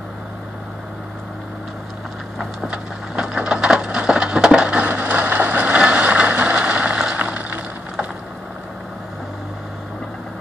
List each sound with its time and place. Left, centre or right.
2.7 s wood: right
4.8 s vehicle: right
7.2 s a sound: right